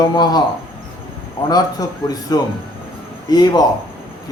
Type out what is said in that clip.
অনর্থক পরিশ্রম, এব।